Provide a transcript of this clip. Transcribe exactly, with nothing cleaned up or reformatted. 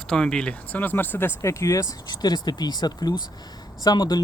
Автомобілі. Це у нас Mercedes E Q S чотириста п'ятдесят. Саме.